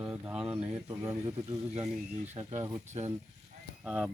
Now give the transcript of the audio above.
ধারণা নেই, তবে আমি যতটুকু জানি যে এই শাখা হচ্ছেন।